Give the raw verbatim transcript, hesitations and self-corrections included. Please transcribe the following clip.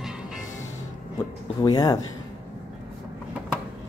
What, what do we have?